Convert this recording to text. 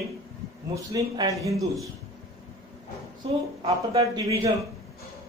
Muslim and Hindus. So after that division,